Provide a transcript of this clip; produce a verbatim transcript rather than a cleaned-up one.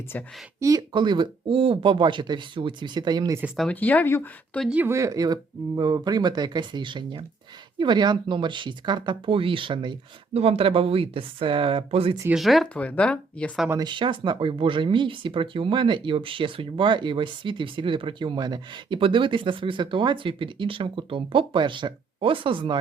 І коли ви у, побачите всю ці всі таємниці стануть яв'ю, тоді ви е, м, приймете якесь рішення. І варіант номер шість. Карта "Повішений". Ну, вам треба вийти з е, позиції жертви. Да? Я сама нещасна, ой Боже мій, всі проти мене, і взагалі судьба, і весь світ, і всі люди проти мене. І подивитись на свою ситуацію під іншим кутом. По-перше, осознать.